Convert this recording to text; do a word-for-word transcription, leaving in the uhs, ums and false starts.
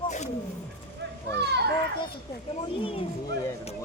Oi.